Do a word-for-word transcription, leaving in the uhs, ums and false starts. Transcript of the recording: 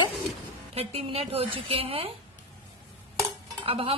Thirty minute हो चुके हैं। अब हम।